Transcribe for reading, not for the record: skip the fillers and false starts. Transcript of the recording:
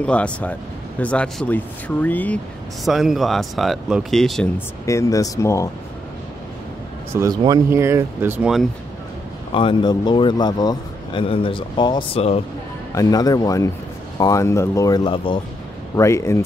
Sunglass Hut. There's actually 3 Sunglass Hut locations in this mall. So there's one here, there's one on the lower level, and then there's also another one on the lower level right in.